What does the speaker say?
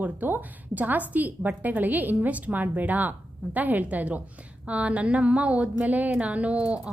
ಹೊರತು ಜಾಸ್ತಿ ಬಟ್ಟೆಗಳಿಗೆ ಇನ್ವೆಸ್ಟ್ ಮಾಡಬೇಡ ಅಂತ ಹೇಳ್ತಾಯಿದ್ರು. ನನ್ನಮ್ಮ ಹೋದ್ಮೇಲೆ ನಾನು.